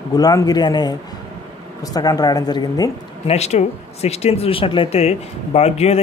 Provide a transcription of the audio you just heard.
గులాంగిరి అనే పుస్తకాన్ని రాయడం జరిగింది. నెక్స్ట్ 16th చూసినట్లయితే భాగ్యోదయ.